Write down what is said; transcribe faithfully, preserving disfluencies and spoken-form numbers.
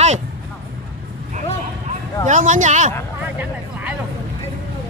Nhớ anh nhà.